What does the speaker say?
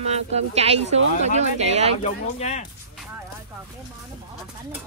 Cơm chay xuống cô chú anh chị ơi. Dùng luôn nha.